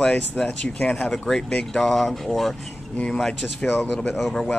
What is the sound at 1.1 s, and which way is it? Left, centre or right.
Speech, centre.